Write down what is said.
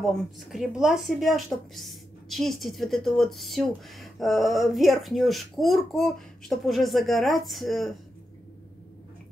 Скребла себя, чтобы чистить вот эту вот всю верхнюю шкурку, чтобы уже загорать.